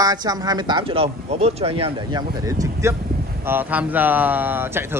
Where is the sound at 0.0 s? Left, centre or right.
Centre.